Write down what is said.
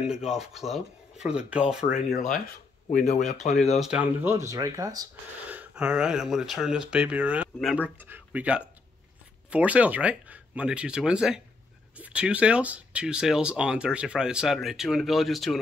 The golf club for the golfer in your life. We know we have plenty of those down in the Villages, right, guys? All right, I'm going to turn this baby around. Remember, we got 4 sales, right? Monday, Tuesday, Wednesday. 2 sales, 2 sales on Thursday, Friday, Saturday. 2 in the Villages, 2 in